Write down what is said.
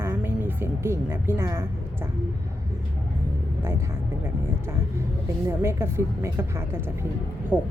ไม่มีเสียงกิ่งนะพี่นะจ้ะ ใต้ฐานเป็นแบบนี้นะจ๊ะเป็นเนื้อเมกะฟิตเมกะพาร์ทจ้ะพี่